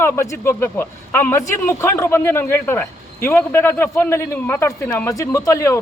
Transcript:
ಆ ಮಸ್ಜಿದ್ಗೆ ಹೋಗ್ಬೇಕು. ಆ ಮಸ್ಜಿದ್ ಮುಖಂಡರು ಬಂದು ನಂಗೆ ಹೇಳ್ತಾರೆ. ಇವಾಗ ಬೇಕಾದ್ರೆ ಫೋನಲ್ಲಿ ನಿಮ್ಗೆ ಮಾತಾಡ್ತೀನಿ. ಆ ಮಸ್ಜಿದ್ ಮುತ್ತಲ್ಲಿ ಅವರು.